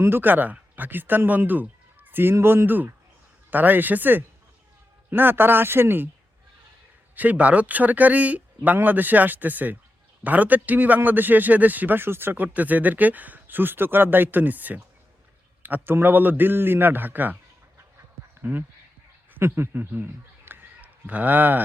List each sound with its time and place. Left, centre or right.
0.0 s speech: right
2.3 s a man's voice: right
7.2 s a man's voice: right
18.4 s a man's voice: right